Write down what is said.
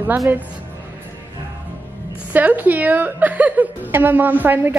Love it. So cute. And my mom finally got